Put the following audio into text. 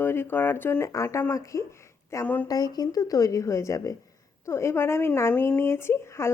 তৈরি করার জন্য আটা মাখি তেমনটাই কিন্তু তৈরি হয়ে যাবে। তো এবার আমি নামিয়ে নিয়েছি।